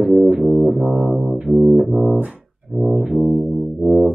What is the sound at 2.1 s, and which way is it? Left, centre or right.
Music, right.